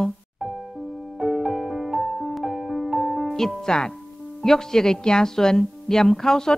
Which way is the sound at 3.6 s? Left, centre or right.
Centre.